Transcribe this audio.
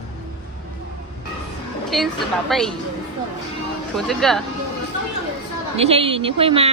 天使宝贝，涂这个。林小雨，你会吗？